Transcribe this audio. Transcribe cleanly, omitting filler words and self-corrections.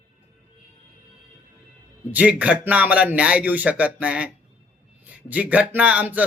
जी घटना आम्हाला न्याय देऊ शकत नाही, जी घटना आमचं.